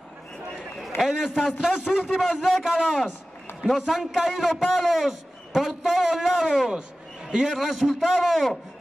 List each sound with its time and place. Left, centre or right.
0.9 s a man's voice: left
1.6 s a man's voice: centre